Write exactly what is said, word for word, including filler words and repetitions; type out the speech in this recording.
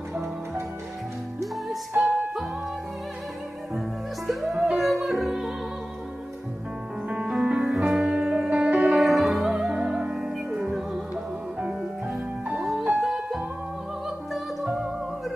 Les campanes de Marroc. Poc a poc.